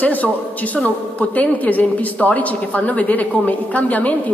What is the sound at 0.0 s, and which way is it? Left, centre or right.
Speech, left.